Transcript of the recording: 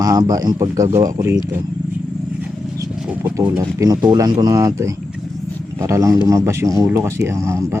Mahaba yung pagkagawa ko rito. So puputulan. Pinutulan ko na nga ito eh. Para lang lumabas yung ulo kasi ang haba.